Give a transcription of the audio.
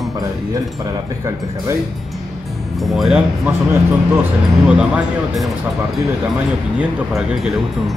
Ideales para la pesca del pejerrey. Como verán, más o menos son todos en el mismo tamaño. Tenemos a partir del tamaño 500 para aquel que le guste un